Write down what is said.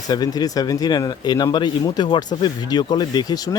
7373 এই নাম্বারে ইমোতে হোয়াটসঅ্যাপে ভিডিও কলে দেখে শুনে।